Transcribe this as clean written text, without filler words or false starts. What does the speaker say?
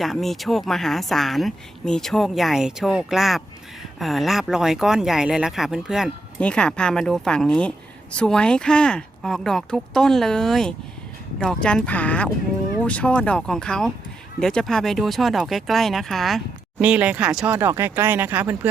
จะมีโชคมหาศาล มีโชคใหญ่โชคลาภ ลาภลอยก้อนใหญ่เลยละค่ะเพื่อนๆ นี่ค่ะ พามาดูฝั่งนี้ สวยค่ะ ออกดอกทุกต้นเลย ดอกจันผาโอ้โหช่อดอกของเขา เดี๋ยวจะพาไปดูช่อดอกใกล้ๆนะคะ นี่เลยค่ะ ช่อดอกใกล้ๆนะคะเพื่อนๆ